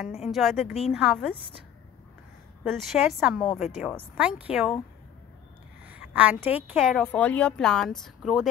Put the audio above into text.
And enjoy the green harvest. We'll share some more videos. Thank you. And take care of all your plants. Grow them.